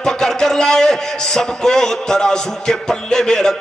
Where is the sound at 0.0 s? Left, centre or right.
Centre.